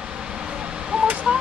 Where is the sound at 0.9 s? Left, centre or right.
Right.